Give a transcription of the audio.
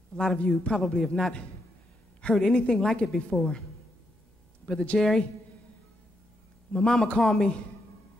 A lot of you probably have not heard anything like it before. Brother Jerry, my mama called me.